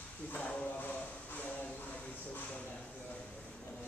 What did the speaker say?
Kizárólag a jelenlegi social network.